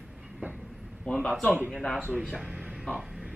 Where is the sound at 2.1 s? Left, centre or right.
Centre.